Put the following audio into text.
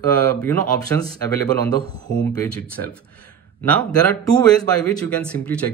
options available on the home page itself. Now there are two ways by which you can simply check